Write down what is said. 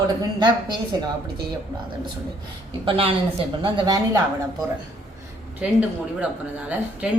Kinda பேசினோம், அப்படி செய்யக்கூடாதுன்னு சொல்லி. இப்போ நான் என்ன செய்ய போறேன்னா, அந்த வெனிலா விட போகிறேன். ரெண்டு மூடி விட போகிறதால.